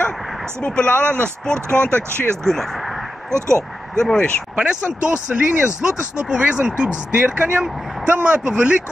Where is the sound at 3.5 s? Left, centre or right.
Centre.